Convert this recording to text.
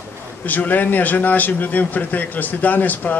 Življenje že našim ljudem v preteklosti. Danes pa.